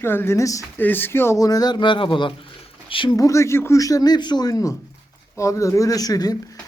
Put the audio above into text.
Geldiniz. Eski aboneler merhabalar. Şimdi buradaki kuşların hepsi oyunlu. Abiler öyle söyleyeyim.